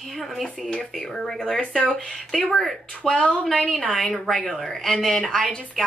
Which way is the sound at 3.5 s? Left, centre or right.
Centre.